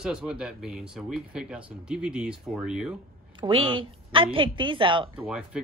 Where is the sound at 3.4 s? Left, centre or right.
Centre.